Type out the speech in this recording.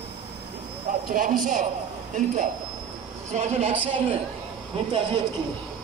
तुराबी साहब, इनका सिराजुल हक साहब ने भी ताज़ियत की।